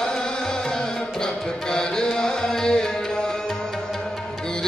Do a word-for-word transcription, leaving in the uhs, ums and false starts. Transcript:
پربھ کر آئیڑا۔ گر۔